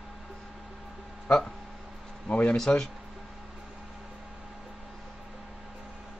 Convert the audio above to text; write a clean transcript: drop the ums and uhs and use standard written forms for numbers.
Ah, on m'a envoyé un message.